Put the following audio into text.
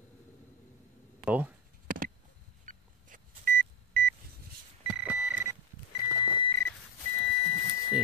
Oh.